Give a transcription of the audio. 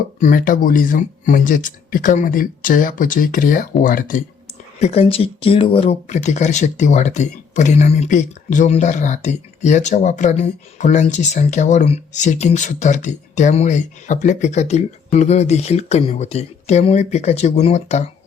Metabolism म्हणजेच पिकामधील चयापचय क्रिया वाढते. पिकांची कीड व रोगप्रतिकार शक्ती वाढते. परिणामी पीक जोमदार राहते. याच्या वापराने फुलांची संख्या वाढून सेटिंग सुधारते. त्यामुळे आपल्या पिकातील फुलगळ देखील कमी होते. त्यामुळे पिकाची गुणवत्ता.